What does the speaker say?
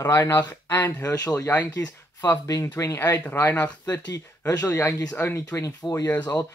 Reinach and Herschel Jantjies. Faf being 28, Reinach 30, Herschel Jantjies only 24 years old.